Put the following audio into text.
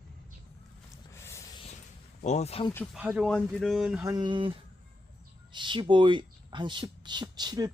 상추 파종한 지는 한 15, 한 10, 17일.